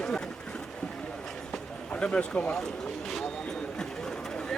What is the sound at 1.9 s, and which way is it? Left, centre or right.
Speech, centre.